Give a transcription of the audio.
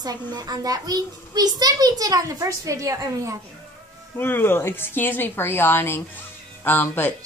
Segment on that. We said we did on the first video and we haven't. Excuse me for yawning, but